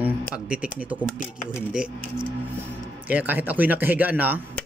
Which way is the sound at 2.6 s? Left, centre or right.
Centre.